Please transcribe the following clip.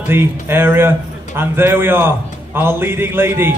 The area, and there we are, our leading lady.